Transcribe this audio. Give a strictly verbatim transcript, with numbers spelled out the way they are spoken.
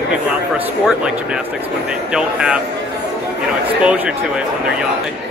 People out for a sport like gymnastics when they don't have, you know, exposure to it when they're young.